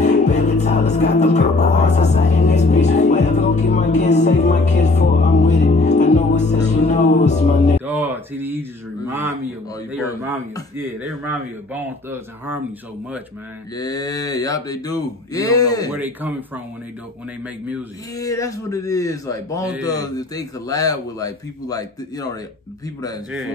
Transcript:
Baby Tyler's got the purple hearts outside in this bitch. Whatever gon' keep my kids safe, my kids for, I'm with it. I know it says she knows my nigga. Dog, TDE just remind me of, they remind me of Bone Thugs and Harmony so much, man. Yeah, yep, they do. You don't know where they coming from when they make music. Yeah, that's what it is. Like Bone Thugs, if they collab with like people like, you know, the people that